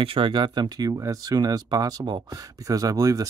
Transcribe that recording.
Make sure I got them to you as soon as possible, because I believe the